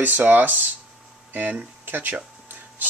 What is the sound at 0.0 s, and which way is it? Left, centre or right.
Speech, right.